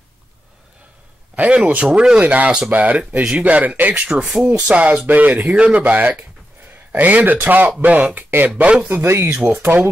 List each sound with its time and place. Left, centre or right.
1.3 s speech: right
2.2 s speech: right
3.9 s speech: right
8.5 s speech: right
8.8 s speech: right